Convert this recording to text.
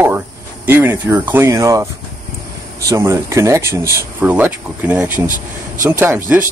Or even if you're cleaning off some of the connections for electrical connections, sometimes this